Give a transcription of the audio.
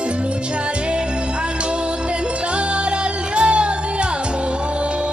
Lucharé a no tentar al Dios de amor.